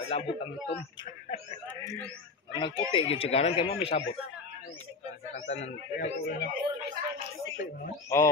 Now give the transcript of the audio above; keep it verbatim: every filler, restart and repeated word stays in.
Labot ang itom. Ang nagputi gyud sa garan kay mo may sabot. Tanan. Oh.